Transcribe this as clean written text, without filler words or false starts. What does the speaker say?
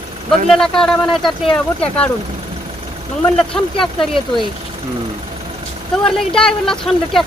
बगलेला काढा म्हणायचा ते बोट्या काढून. मग म्हणलं थांब, ट्रॅक्टर येतोय. तर लगे ड्रायव्हरला थांबलं.